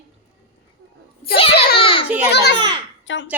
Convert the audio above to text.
શિયાળામાં.